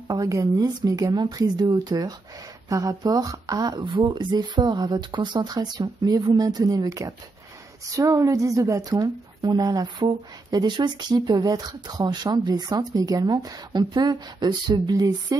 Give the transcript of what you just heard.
Organisme, également prise de hauteur par rapport à vos efforts, à votre concentration, mais vous maintenez le cap. Sur le 10 de bâton, on a la faux. Il y a des choses qui peuvent être tranchantes, blessantes, mais également on peut se blesser.